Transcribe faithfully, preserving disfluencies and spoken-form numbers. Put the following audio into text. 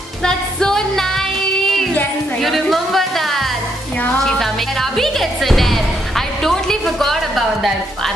That's so nice. Yes, I you remember that. Yeah. She's amazing. Abhi gets a dare. I totally forgot about that.